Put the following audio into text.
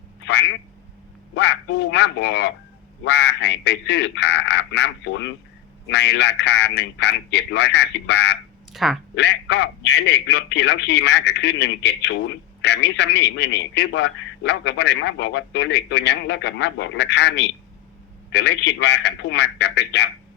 ฝันว่าปู่มาบอกว่าให้ไปซื้อผ้าอาบน้ำฝนในราคา 1,750 บาท ค่ะ และก็หมายเลขรถที่เราขี่มาก็คือ 170 ก็มีส่ำนี้มื้อนี้ คือบ่ ลาวก็บ่ได้มาบอกว่าตัวเลขตัวหยัง ลาวก็มาบอกราคานี้ ก็เลยคิดว่าคันผู้มักก็ไปจับ